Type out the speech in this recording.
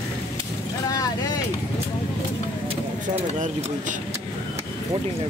எக்ஸ்ஆரில் clarity போயிடுச்சு. 14.